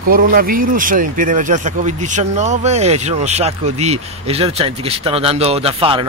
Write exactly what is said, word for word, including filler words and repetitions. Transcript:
Coronavirus, in piena emergenza covid diciannove, ci sono un sacco di esercenti che si stanno dando da fare.